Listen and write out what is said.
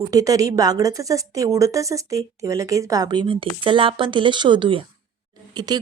कुठेतरी बागडतच असते, उडतच असते. तेव्हा लगेच बाबळी म्हणते, चला आपण तिला शोधूया. इथे.